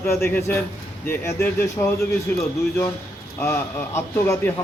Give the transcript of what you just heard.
আপনারা দেখেছেন যে এদের যে সহযোগী ছিল দুইজন আত্মঘাতী।